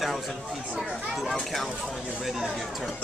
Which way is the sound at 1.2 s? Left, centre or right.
Centre.